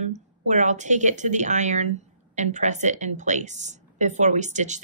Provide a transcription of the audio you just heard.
Where I'll take it to the iron and press it in place before we stitch.